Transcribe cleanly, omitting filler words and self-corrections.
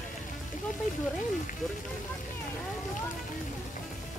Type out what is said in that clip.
Ikaw ba'y Durin? Durin kami lahat. Ay, doon pala kayo.